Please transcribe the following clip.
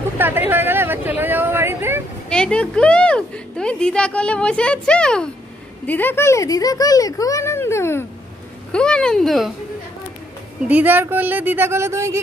খুব তাড়াতাড়ি হয়ে গেল, এবার চলে যাবো বাড়িতে। এটুকু তুমি দিদা কোলে বসে আছো? দিদা কোলে, দিদা কোলে, খুব আনন্দ, খুব আনন্দ। দিদার কোলে, দিদা কোলে তুমি কি?